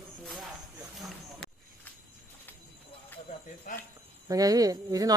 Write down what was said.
เป็นไงพี่มีที่นอน